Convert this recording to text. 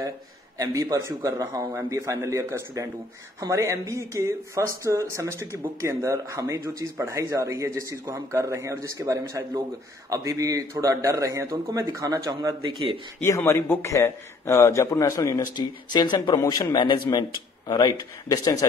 MBA pursue कर रहा हूं, MBA final year का स्टूडेंट हूं। हमारे एमबीए के फर्स्ट सेमेस्टर की बुक के अंदर हमें जो चीज पढ़ाई जा रही है, जिस चीज को हम कर रहे हैं और जिसके बारे में शायद लोग अभी भी थोड़ा डर रहे हैं, तो उनको मैं दिखाना चाहूंगा। देखिए, ये हमारी बुक है, Jaipur National University Sales and Promotion Management, right, distance।